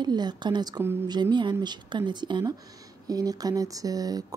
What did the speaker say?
قناتكم جميعا، ماشي قناتي أنا، يعني قناة.